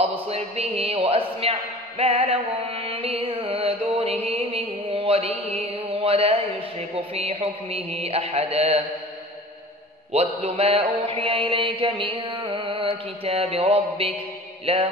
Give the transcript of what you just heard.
أبصر به وأسمع ما لهم من دونه من ولي ولا يشرك في حكمه أحدا. واتل ما أوحي إليك من كتاب ربك لا.